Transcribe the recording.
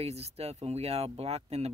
Crazy stuff, and we all blocked in the